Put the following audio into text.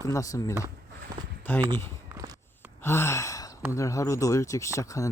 끝났습니다. 다행히. 오늘 하루도 일찍 시작하는.